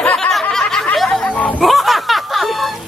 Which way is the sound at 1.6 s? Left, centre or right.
Centre.